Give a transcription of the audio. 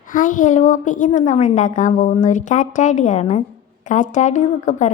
Hi hello, അപ്പോൾ ഇന്ന് നമ്മൾ ഉണ്ടാക്കാൻ പോകുന്ന ഒരു കാറ്റാടിയാണ്. കാറ്റാടി എന്നൊക്കെ.